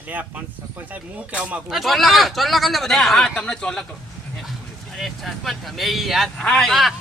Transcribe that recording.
અલ્યા પણ સરપંચ સાહેબ, હું કહેવા માંગુ છું. ચોલ્લા કર, ચોલ્લા કર લે બધા. અરે હા, તમને ચોલ્લા કરો. અરે સરપંચ, તમે યાર. હા.